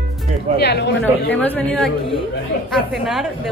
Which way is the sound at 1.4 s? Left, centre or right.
Centre.